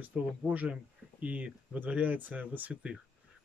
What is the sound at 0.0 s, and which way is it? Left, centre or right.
Speech, right.